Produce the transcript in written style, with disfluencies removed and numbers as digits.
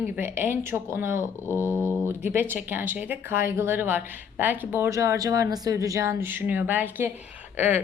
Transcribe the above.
Gibi en çok onu dibe çeken şey de kaygıları var. Belki borcu harcı var, nasıl ödeyeceğini düşünüyor. Belki